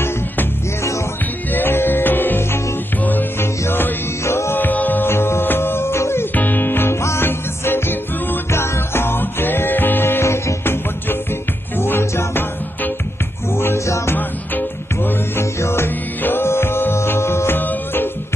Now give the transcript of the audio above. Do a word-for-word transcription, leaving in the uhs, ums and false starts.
There's only day. Oi, oi, oi. Man, they say it brutal all day, but you feel cool, Jaman, cool Jaman. Oi, oi, oi.